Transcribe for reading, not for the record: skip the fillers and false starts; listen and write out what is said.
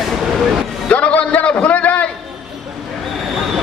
জনগণ যেন ভুলে যায়।